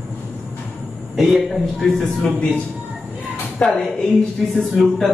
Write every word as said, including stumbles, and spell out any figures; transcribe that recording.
এই একটা hysteresis loop দিয়েছে। তাহলে এই হিস্টেরিসিস লুপটা।